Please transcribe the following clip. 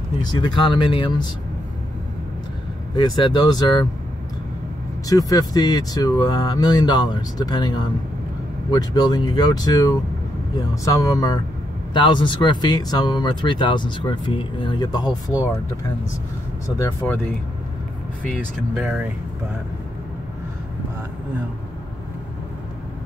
You see the condominiums. Like I said, those are $250 to $1 million, depending on which building you go to. You know, some of them are 1,000 square feet, some of them are 3,000 square feet. You know, you get the whole floor, it depends. So therefore the fees can vary, but you know.